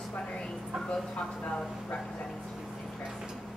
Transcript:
Just wondering, you both talked about representing students' interests.